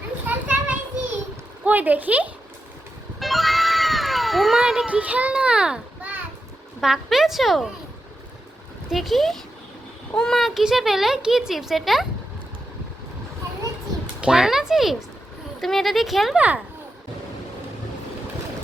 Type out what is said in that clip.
কই দেখি। ওমা, এটা কি খেলনা? বাঘ পেয়েছো? দেখি। ওমা, কিসে পেলে? কি চিপস এটা? খেলনা চিপস। তুমি এটা দিয়ে খেলবা?